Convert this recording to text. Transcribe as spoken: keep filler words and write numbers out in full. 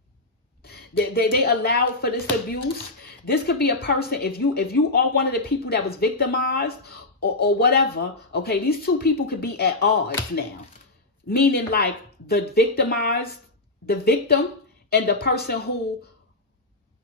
They, they, they allowed for this abuse. This could be a person, if you if you are one of the people that was victimized or, or whatever, okay, these two people could be at odds now. Meaning like the victimized, the victim, and the person who